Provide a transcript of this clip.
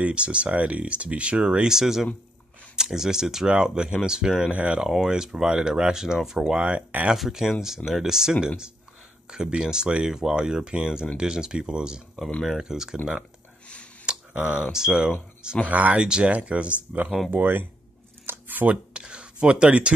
Societies. To be sure, racism existed throughout the hemisphere and had always provided a rationale for why Africans and their descendants could be enslaved while Europeans and indigenous peoples of Americas could not. So some hijack, as the homeboy 432.